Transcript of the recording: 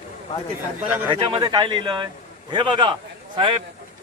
ह्याच्यामध्ये काय लिहिलंय हे बघा साहेब.